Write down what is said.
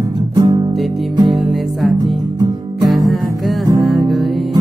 त्यति मिल्ने साथी कहाँ कहाँ गए।